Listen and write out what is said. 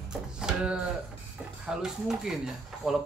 Sehalus mungkin ya. Walaupun